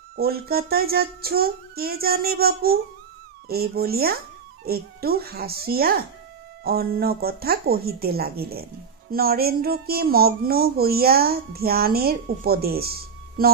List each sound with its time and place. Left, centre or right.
0.1 s speech: right